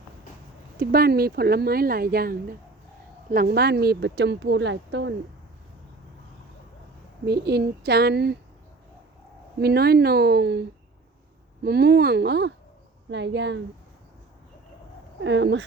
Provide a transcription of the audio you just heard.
ตี้บ้านมีผลไม้หลายอย่างนะ หลังบ้านมีบะจมปูหลายต้น มีอินจัน มีน้อยโหน่ง มะม่วง อ๋อ หลายอย่าง มะ